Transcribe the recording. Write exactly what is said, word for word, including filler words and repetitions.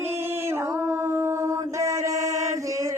हूँ तेरे सिर।